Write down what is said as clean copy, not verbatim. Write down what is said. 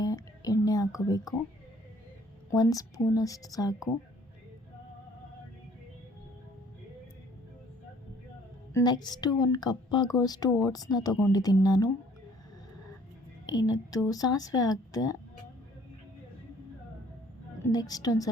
ಎಣ್ಣೆ ಹಾಕೋಬೇಕು. 1 ಸ್ಪೂನಷ್ಟು ಸಾಕು. ನೆಕ್ಸ್ಟು 1 ಕಪ್ ಆಗುವಷ್ಟು ಓಟ್ಸ್ನ ತೊಗೊಂಡಿದ್ದೀನಿ ನಾನು. ಏನತ್ತು ಸಾಸಿವೆ ಹಾಕಿದೆ. ನೆಕ್ಸ್ಟ್ ಒಂದು.